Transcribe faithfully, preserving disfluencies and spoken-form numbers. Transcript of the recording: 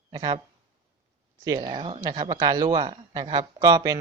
นะครับ เสียแล้วนะครับ อาการรั่วนะครับ ก็เป็น